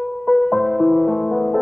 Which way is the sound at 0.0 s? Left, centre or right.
Centre.